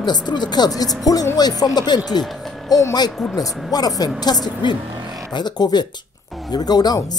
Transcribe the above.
Through the curves, it's pulling away from the Bentley. Oh my goodness, what a fantastic win by the Corvette. Here we go down.